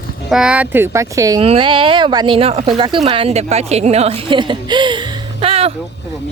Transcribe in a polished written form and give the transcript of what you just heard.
ปลาถือปลาเข็งแล้วบัดนี้เนาะเพิ่นว่าคือมันแต่ปลาเข็งน้อย อ้าว ดุกคือบ่ม